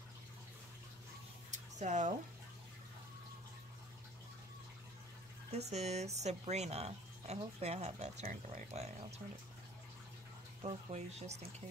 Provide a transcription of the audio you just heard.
So this is Sabrina. And hopefully I have that turned the right way. I'll turn it both ways just in case.